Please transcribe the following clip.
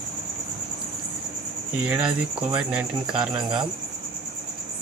ఈ ఏడాది కోవిడ్-19 కారణంగా.